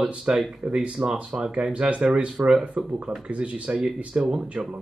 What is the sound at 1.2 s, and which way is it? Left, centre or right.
Speech, right.